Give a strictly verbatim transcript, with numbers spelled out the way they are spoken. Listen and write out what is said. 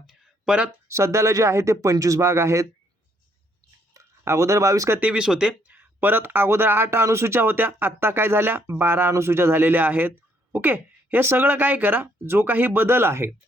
परत सध्याला जे आहे ते पंचवीस भाग आहेत, अगोदर बावीस का तेवीस होते. परत अगोदर आठ अनुसूच्या होत्या, आत्ता काय झाल्या? बारा अनुसूच्या झालेल्या आहेत. ओके, हे सगळं काय करा, जो काही बदल आहे.